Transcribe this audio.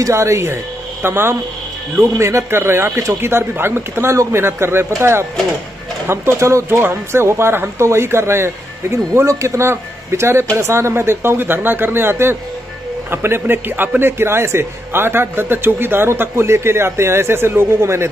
जा रही है, तमाम लोग मेहनत कर रहे हैं। आपके चौकीदार विभाग में कितना लोग मेहनत कर रहे हैं पता है आपको? हम तो चलो जो हमसे हो पा रहा हम तो वही कर रहे हैं, लेकिन वो लोग कितना बेचारे परेशान है। मैं देखता हूँ कि धरना करने आते हैं अपने अपने किराए से 8-8 10-10 चौकीदारों तक को लेके ले आते हैं। ऐसे ऐसे लोगों को मैंने।